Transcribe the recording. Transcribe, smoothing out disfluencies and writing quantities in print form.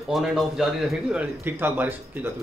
On end of जारी रहेगी और ठीक ठाक बारिश की गतिविधि।